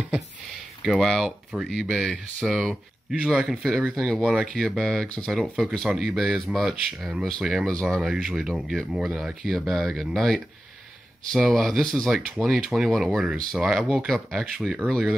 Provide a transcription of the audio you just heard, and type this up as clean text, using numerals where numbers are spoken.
go out for eBay. So usually I can fit everything in one IKEA bag. Since I don't focus on eBay as much and mostly Amazon, I usually don't get more than an IKEA bag a night. So this is like 20, 21 orders. So I woke up actually earlier.